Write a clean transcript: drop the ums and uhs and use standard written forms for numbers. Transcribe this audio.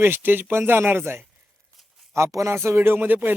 Wastage पण जाणारच आहे. आपण असं व्हिडिओमध्ये पहिले.